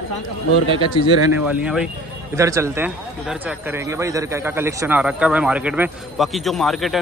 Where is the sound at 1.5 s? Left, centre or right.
Centre.